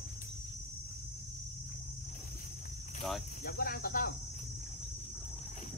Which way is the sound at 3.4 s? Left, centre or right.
Left.